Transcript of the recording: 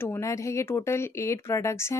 Toner है। ये total 8 products हैं।